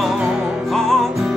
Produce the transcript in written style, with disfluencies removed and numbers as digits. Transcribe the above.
Home.